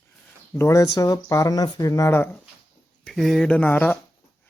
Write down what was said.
डोळ्याचं पारणं फेडणारा.